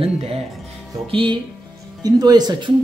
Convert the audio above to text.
되는데 여기 인도에서